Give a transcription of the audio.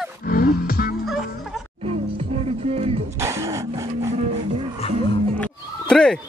Three.